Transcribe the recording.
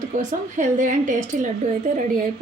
కోసం healthy and tasty laddu అయితే ready అయిపోయింది.